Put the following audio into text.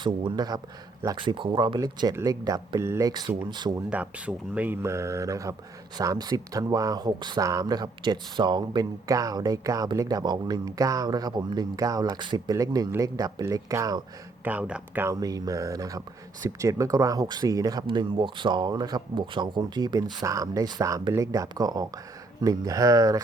0นะครับ หลัก 10 ของเราเป็นเลข 7 เลขดับเป็นเลข 0 0 ดับ 0 ไม่มานะครับ 30ธันวา63นะครับ 72 เป็น 9 ได้ 9 เป็นเลขดับออก 19 นะครับผม 19 หลัก 10 เป็นเลข 1 เลขดับเป็นเลข 9 9 ดับ 9 ไม่มานะครับ 17 มกราคม64นะครับ1บวก2นะครับบวก 2 คงที่เป็น 3 ได้ 3 เป็นเลขดับก็ออก 15 นะ